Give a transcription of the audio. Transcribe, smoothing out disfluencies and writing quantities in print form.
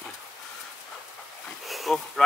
Go.